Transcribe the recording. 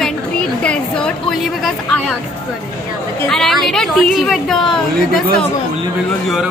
Complimentary dessert only because I asked for it. Yeah, because and I made a deal with the server. Only because you are a